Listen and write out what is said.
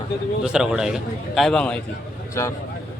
दुसरा घोडा आहे का? काय भाव माहिती? 4.